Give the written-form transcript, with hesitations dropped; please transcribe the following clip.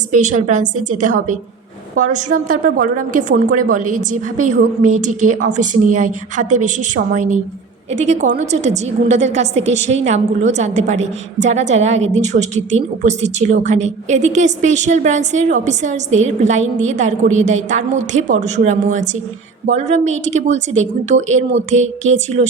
Special ব্রাঞ্চে যেতে হবে। পরশুরাম তারপর বলরামকে ফোন করে বলে, যেভাবেই হোক মেয়েটিকে অফিসে নিয়ে আয়, হাতে বেশি সময় নেই। এদিকে কর্ণ চ্যাটার্জি গুন্ডাদের কাছ থেকে সেই নামগুলো জানতে পারে যারা যারা আগের দিন ষষ্ঠীর দিন উপস্থিত ছিল ওখানে। এদিকে স্পেশাল ব্রাঞ্চের অফিসার্সদের লাইন দিয়ে দাঁড় করিয়ে দেয়, তার মধ্যে পরশুরামও আছে। বলরাম মেয়েটিকে বলছে, দেখুন তো এর মধ্যে কে ছিল।